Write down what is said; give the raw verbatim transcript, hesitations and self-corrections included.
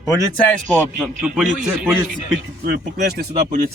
Поліцейського, поліце, поліце, покличте сюди поліцейського.